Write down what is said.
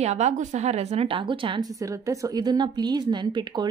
ಯಾವಾಗೂ ಸಹ ರೆಸೊನೇಟ್ ಆಗೋ ಚಾನ್ಸಸ್ ಇರುತ್ತೆ. ಸೊ ಇದನ್ನು ಪ್ಲೀಸ್ ನೆನ್ಪಿಟ್ಕೊಳ್ಳಿ.